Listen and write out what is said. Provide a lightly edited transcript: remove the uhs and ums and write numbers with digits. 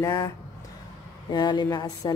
الله. يا مع السلامة.